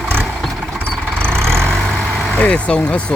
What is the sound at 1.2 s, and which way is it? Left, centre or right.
Vehicle, right.